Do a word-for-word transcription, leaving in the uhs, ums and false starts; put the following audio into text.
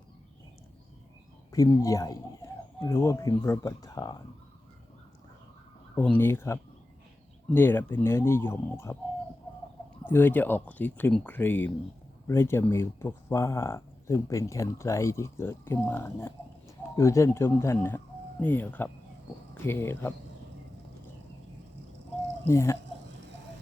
พิมพ์ใหญ่ หรือว่าพิมพ์พระประธาน องค์นี้ครับ นี่แหละเป็นเนื้อนิยมครับ เนื้อจะออกสีครีมครีมและจะมีพวกฝ้าซึ่งเป็นแคนไซต์ที่เกิดขึ้นมานะ ดูเส้นซุ้มท่านนะนี่ครับโอเคครับ นี่ฮะ